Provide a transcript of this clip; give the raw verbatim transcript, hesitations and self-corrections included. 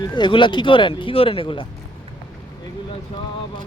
এগুলা কি করেন, কি করেন এগুলা? এগুলো সব।